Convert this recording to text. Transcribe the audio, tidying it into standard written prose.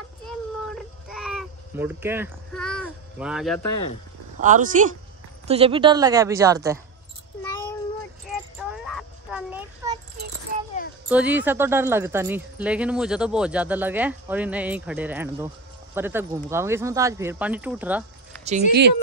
मुड़ के हाँ। वहाँ आ जाता है। आरुषि तुझे भी डर लगा अभी जाते? नहीं, मुझे तो लगता नहीं। तो जी इसे तो डर लगता नहीं, लेकिन मुझे तो बहुत ज्यादा लगे और इन्हें यहीं खड़े रहने दो। पर तक घूम खाऊंगे इसमें तो आज फिर पानी टूट रहा। चिंकी।